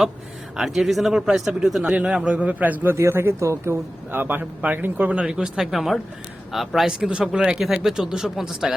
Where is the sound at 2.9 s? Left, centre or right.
Right; by 5.6 s centre.